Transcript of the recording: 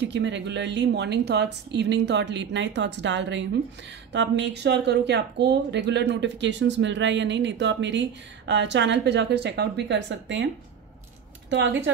क्योंकि मैं regularly morning thoughts, evening thought, late night thoughts डाल रही हूँ। तो आप मेक श्योर करो कि आपको रेगुलर नोटिफिकेशंस मिल रहा है या नहीं, नहीं तो आप मेरी चैनल पे जाकर चेकआउट भी कर सकते हैं। तो आगे चल।